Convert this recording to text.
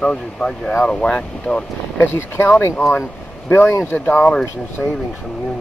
Throws his budget out of whack and because he's counting on billions of dollars in savings from union.